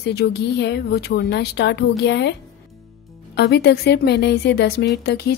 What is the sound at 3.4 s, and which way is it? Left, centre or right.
Speech, left.